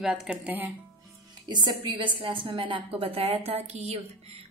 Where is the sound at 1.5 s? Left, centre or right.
Right.